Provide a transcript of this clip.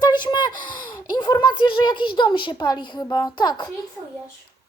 Dostaliśmy informację, że jakiś dom się pali chyba. Tak. Czyli twój.